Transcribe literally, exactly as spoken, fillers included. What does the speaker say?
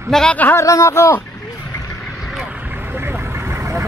Nakakaharang ako.